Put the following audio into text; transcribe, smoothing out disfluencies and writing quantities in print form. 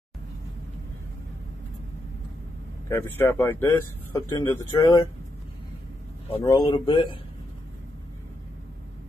Grab your strap like this, hooked into the trailer, unroll it a bit.